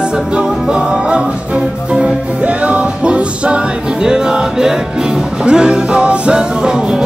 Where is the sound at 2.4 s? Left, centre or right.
Right.